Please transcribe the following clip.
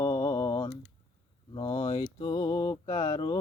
নয়তো কারো।